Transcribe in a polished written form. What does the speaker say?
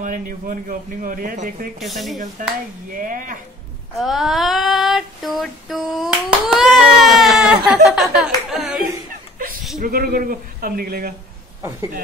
हमारे new phone की opening हो रही है, देखते हैं कैसा निकलता है। ये टू। रुको रुको रुको, अब निकलेगा।